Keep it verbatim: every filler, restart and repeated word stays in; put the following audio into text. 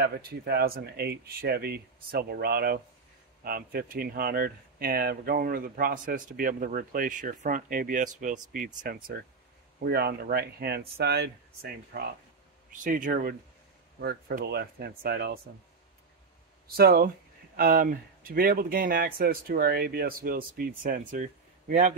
Have a two thousand eight Chevy Silverado um, fifteen hundred, and we're going over the process to be able to replace your front A B S wheel speed sensor. We are on the right hand side. Same pro procedure would work for the left hand side also. So um, to be able to gain access to our A B S wheel speed sensor, we have to